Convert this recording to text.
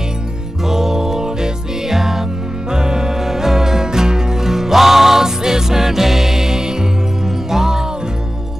Cold is the amber, lost is her name.